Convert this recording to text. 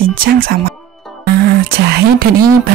Cincang sama jahe, dan ini.